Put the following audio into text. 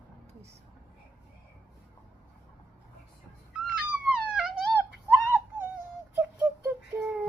또 있어.